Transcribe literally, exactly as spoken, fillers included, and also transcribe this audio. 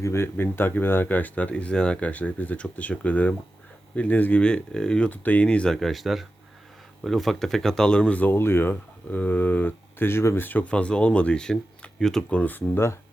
Gibi beni takip eden arkadaşlar, izleyen arkadaşlar, hepinize çok teşekkür ederim. Bildiğiniz gibi e, YouTube'da yeniyiz arkadaşlar. Böyle ufak tefek hatalarımız da oluyor. Ee, tecrübemiz çok fazla olmadığı için YouTube konusunda.